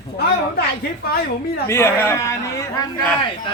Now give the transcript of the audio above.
เอาผมถ่ายคลิปไปผมมีหลัก มีเหรอครับ งานนี้ท่านได้